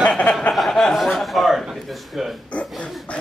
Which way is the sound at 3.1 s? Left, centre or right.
Left.